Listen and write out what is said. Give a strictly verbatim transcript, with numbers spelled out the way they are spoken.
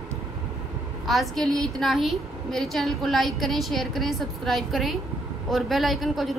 आज के लिए इतना ही। मेरे चैनल को लाइक करें, शेयर करें, सब्सक्राइब करें और बेल आइकन को जरूर।